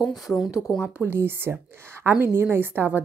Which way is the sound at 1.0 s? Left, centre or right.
Right.